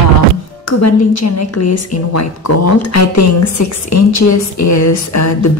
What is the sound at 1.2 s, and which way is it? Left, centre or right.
A woman's voice, left.